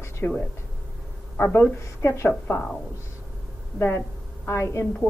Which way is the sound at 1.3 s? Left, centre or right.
Left.